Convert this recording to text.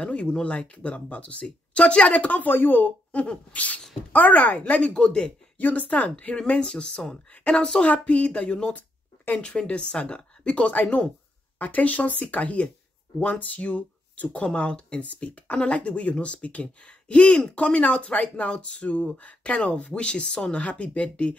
I know you will not like what I'm about to say. Churchy, I come for you. All right, let me go there. You understand? He remains your son. And I'm so happy that you're not entering this saga, because I know attention seeker here wants you to come out and speak. And I like the way you're not speaking. Him coming out right now to kind of wish his son a happy birthday.